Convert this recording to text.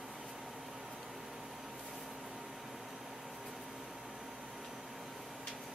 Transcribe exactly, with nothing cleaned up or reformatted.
(no speech)